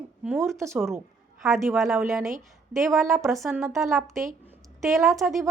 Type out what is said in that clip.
मूर्त स्वरूप. हा दिवा लावल्याने देवाला प्रसन्नता लाभते. तेलाचा दिवा.